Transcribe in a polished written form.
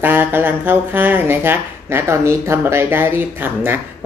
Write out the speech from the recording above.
ตากำลังเข้าข้างนะคะนะตอนนี้ทำอะไรได้รีบทำนะ